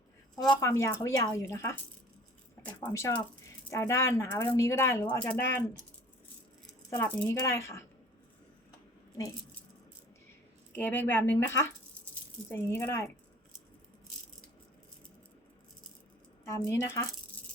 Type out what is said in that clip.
เพราะว่าความยาวเขายาวอยู่นะคะ แต่ความชอบจะเอาด้านหนาไว้ตรงนี้ก็ได้ หรือว่าเอาจะด้าน สลับอย่างนี้ก็ได้ค่ะ นี่ เก๋ไปอีกแบบหนึ่งนะคะ จะอย่างนี้ก็ได้ ตามนี้นะคะ